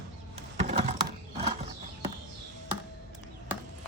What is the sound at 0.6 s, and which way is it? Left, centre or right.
Computer keyboard, right.